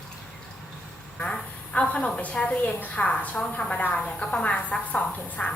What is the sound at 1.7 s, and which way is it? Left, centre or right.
A woman's voice, left.